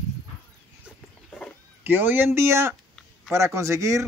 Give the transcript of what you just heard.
Que hoy en día, para conseguir